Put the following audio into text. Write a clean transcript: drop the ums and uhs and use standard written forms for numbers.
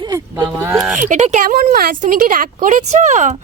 বাবা, এটা কেমন মাছ? তুমি কি রাগ করেছো?